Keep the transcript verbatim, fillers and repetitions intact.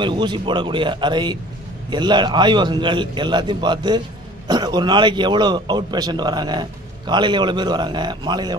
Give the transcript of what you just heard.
ஊசி போடக்கூடிய அறை, எல்லா ஆய்வகங்கள் எல்லாத்தையும் பார்த்து ஒரு நாளைக்கு எவ்வளோ அவுட் பேஷண்ட் வராங்க, காலையில் எவ்வளோ பேர் வராங்க, மாலையில்.